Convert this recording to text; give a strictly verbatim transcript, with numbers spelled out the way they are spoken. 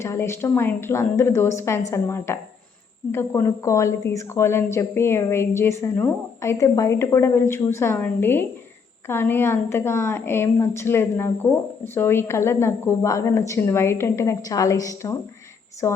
చాలా ఇష్టం. మా ఇంట్లో అందరూ దోశ ఫ్యాన్స్ అనమాట. ఇంకా కొనుక్కోవాలి, తీసుకోవాలని చెప్పి వెయిట్ చేశాను. అయితే బయట కూడా వెళ్ళి చూసామండి, కానీ అంతగా ఏం నచ్చలేదు నాకు. సో ఈ కలర్ నాకు బాగా నచ్చింది. వైట్ అంటే నాకు చాలా ఇష్టం. సో.